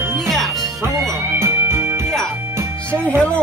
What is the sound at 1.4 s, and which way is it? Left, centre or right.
Music, right.